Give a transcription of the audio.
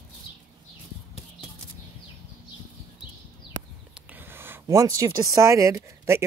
Once you've decided that you're